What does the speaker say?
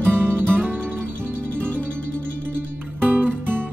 (no speech)